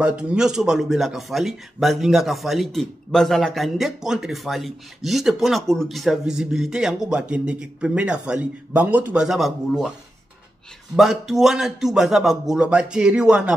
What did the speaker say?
Bato nyonso balobelaka Fally balingaka Fally te, bazalaka nde contre Fally, juste mpona kolukisa visibilité. Yango bakendeke pembeni ya Fally. Bango tu baza bagaulois, bato wana tu baza bagaulois, batieri wana.